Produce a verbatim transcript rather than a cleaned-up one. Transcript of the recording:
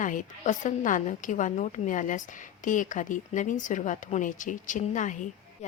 आहेत. असं नाणं किंवा नोट मिळाल्यास ती एखादी नवीन सुरुवात होण्याचे चिन्ह आहे.